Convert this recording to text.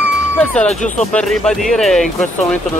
Questo era giusto per ribadire, in questo momento.